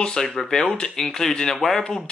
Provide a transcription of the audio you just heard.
Also revealed, including a wearable